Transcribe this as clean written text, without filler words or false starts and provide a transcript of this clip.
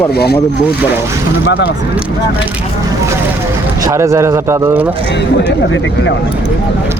পারবো, আমাদের বহুত বড়। বাদাম আছে। 4,500 টাকা দেবে না? এটা কিনা অনেক।